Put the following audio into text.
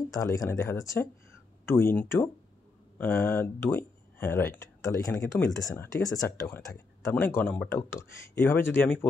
তাহলে এখানে দেখা যাচ্ছে 2 ইন্টু 2, হ্যাঁ রাইট, তাহলে এখানে কিন্তু মিলতেছে না, ঠিক আছে, 4টা ওখানে থাকে, তার মানে গ নাম্বারটা উত্তর। এইভাবে যদি আমি